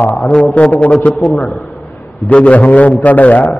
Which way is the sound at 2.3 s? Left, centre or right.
Left.